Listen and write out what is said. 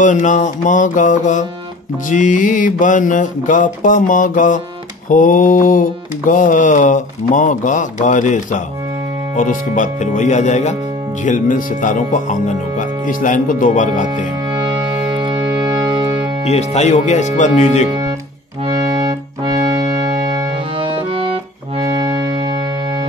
ना म ग ग जीवन ग प म ग हो ग म ग ग रे सा। और उसके बाद फिर वही आ जाएगा, झिलमिल सितारों को आंगन होगा। इस लाइन को दो बार गाते हैं। ये स्थायी हो गया। इसके बाद म्यूजिक।